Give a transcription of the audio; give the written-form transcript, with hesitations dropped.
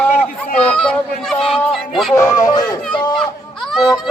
Uddhav Lombe.